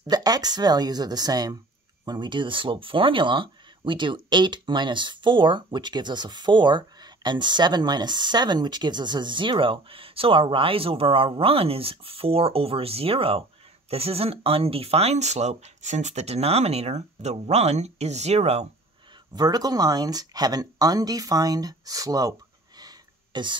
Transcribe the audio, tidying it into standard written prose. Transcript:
The x values are the same. When we do the slope formula, we do 8 minus 4, which gives us a 4, and 7 minus 7, which gives us a 0. So our rise over our run is 4 over 0. This is an undefined slope since the denominator, the run, is 0. Vertical lines have an undefined slope. As